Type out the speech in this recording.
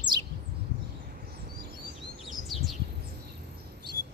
(no speech)